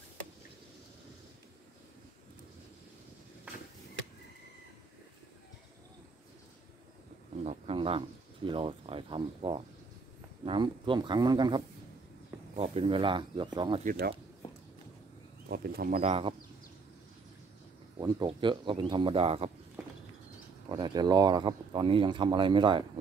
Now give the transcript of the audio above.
สำหรับข้างล่างที่เราถ่ายทำก็ น้ำท่วมขังเหมือนกันครับ ก็เป็นเวลาเกือบ2 อาทิตย์แล้ว ก็เป็นธรรมดาครับ ฝนตกเยอะก็เป็นธรรมดาครับ ก็ได้แต่รอแล้วครับ ตอนนี้ยังทำอะไรไม่ได้